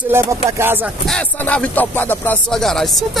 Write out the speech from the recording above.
Você leva para casa essa nave topada para sua garagem.